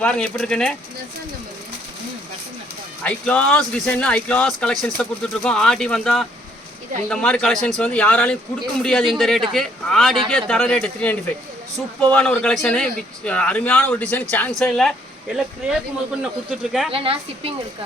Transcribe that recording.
பாருங்க எப்படி இருக்குன்னு. ஹை கிளாஸ் டிசைன்ல high class collections தான் கொடுத்துட்டு இருக்கோம். ஆடி வந்தா இந்த மாதிரி கலெக்ஷன்ஸ் வந்து யாராலையும் கொடுக்க முடியாது இந்த ரேட்டுக்கு. ஆடிக்கே தர ரேட்டு 395. சூப்பரான ஒரு கலெக்ஷனு, அருமையான ஒரு டிசைன். சான்ஸே இல்லை. எல்லாம் கிரேப் முதற்கொண்டு நான் கொடுத்துட்டு இருக்கேன். இல்லைண்ணா, ஷிப்பிங் இருக்கா?